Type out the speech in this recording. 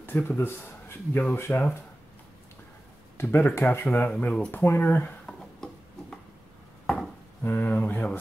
Tip of this yellow shaft. To better capture that, I made a little pointer. And we have a